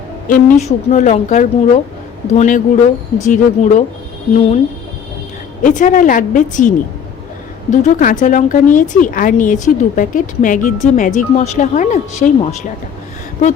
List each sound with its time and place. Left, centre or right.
0.3 s speech: left
5.6 s speech: left